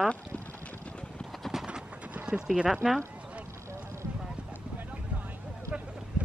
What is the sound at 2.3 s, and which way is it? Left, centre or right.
Speech, right.